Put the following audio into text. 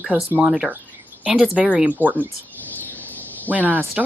Glucose monitor, and it's very important. When I